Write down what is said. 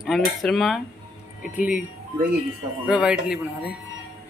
अमित शर्मा इडली, रवा इडली बना रहे।